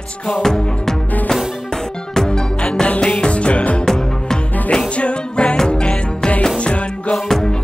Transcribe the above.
Cold. And the leaves turn, they turn red and they turn gold.